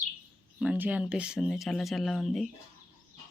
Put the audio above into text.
మంచిగా అనిపిస్తుంది, చల్ల చల్లగా ఉంది.